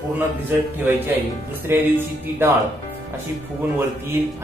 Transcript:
पूर्ण भिजत ठेवायची आहे. दुसऱ्या दिवशी ती डाळ अशी फुगून वरती येईल.